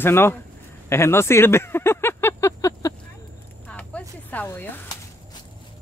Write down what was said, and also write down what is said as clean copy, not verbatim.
Ese no sirve. Ah, pues sí está yo.